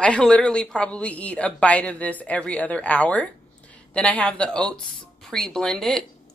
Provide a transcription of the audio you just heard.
I literally probably eat a bite of this every other hour. Then I have the oats pre-blended.